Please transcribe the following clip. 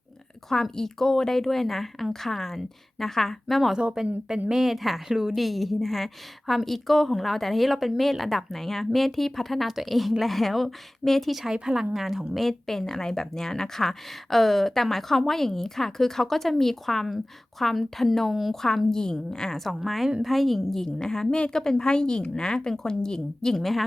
ความอีโก้ได้ด้วยนะ อังคารนะคะ แม่หมอโซเป็นเมษค่ะ รู้ดีนะคะความอีโก้ของเราแต่ที่เราเป็นเมษระดับไหนอะเมษที่พัฒนาตัวเองแล้ว เมษที่ใช้พลังงานของเมษเป็นอะไรแบบนี้นะคะ แต่หมายความว่าอย่างนี้ค่ะ คือเขาก็จะมีความทนงความหยิ่งสองไม้เป็นไพ่หยิ่งหยิ่งนะคะ เมษก็เป็นไพ่หยิ่งนะ เป็นคนหยิ่งหยิ่งไหมคะ?